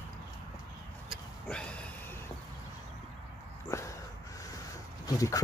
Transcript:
Bloody